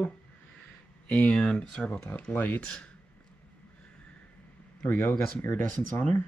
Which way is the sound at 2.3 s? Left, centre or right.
Left.